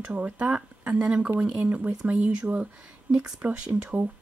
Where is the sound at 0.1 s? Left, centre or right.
Right.